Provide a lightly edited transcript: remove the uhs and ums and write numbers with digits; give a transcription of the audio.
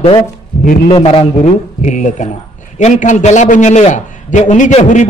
ᱫᱚ ᱦᱤᱨᱞᱟᱹ ᱢᱟᱨᱟᱝ ᱵᱩᱨᱩ ᱦᱤᱨᱞᱟᱹ ᱠᱟᱱᱟ᱾ ᱮᱱᱠᱷᱟᱱ ᱫᱮᱞᱟ ᱵᱚ ᱧᱮᱞᱮᱭᱟ ᱡᱮ ᱩᱱᱤ ᱡᱮ ᱦᱩᱨᱤ।